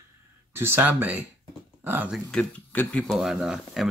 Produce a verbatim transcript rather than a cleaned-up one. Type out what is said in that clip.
Tusabe. Oh, the good, good people on uh, Amazon.